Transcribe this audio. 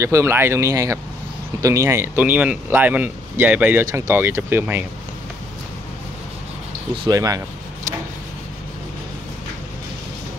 จะเพิ่มลายตรงนี้ให้ครับ ตรงนี้ให้ ตรงนี้มันลายมันใหญ่ไปเดี๋ยวช่างต่อแกจะเพิ่มให้ครับ สวยมากครับ